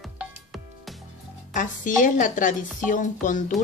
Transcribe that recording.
Así es la tradición con dulce.